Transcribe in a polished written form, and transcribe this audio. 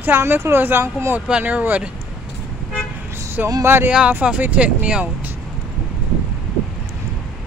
Time me clothes and come out on the road. Somebody off of it take me out.